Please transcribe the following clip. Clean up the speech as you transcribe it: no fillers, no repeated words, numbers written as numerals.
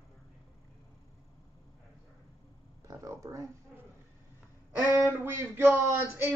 Pavel Bure. And we've got a